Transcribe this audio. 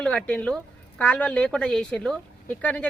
కట్టిండ్లు, కాలువలు లేకుండా చేసిండ్లు. ఇక్కడ నుంచి.